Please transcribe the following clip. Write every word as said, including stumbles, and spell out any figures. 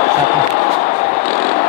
Satu.